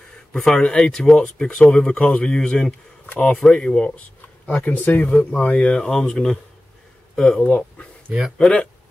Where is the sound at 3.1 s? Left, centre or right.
Left.